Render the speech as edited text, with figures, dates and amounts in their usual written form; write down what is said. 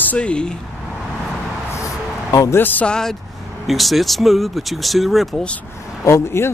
See on this side, you can see it's smooth, but you can see the ripples. On the